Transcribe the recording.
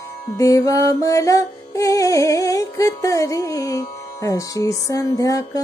देवा मला एक तरी अशी संध्याकाळ.